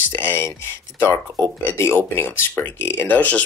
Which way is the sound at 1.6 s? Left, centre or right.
Left.